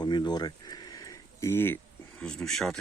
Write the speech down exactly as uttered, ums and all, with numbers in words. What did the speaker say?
Помідори. І знущатися.